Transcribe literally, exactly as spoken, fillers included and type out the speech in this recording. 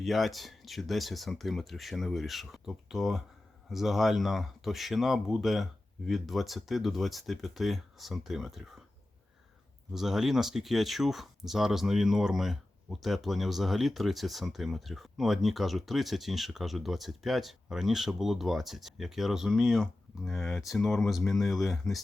п'ять чи десять сантиметрів, ще не вирішив. Тобто загальна товщина буде від двадцяти до двадцяти п'яти сантиметрів. Взагалі, наскільки я чув, зараз нові норми утеплення взагалі тридцять сантиметрів. Ну, одні кажуть тридцять, інші кажуть двадцять п'ять. Раніше було двадцять. Як я розумію, ці норми змінили не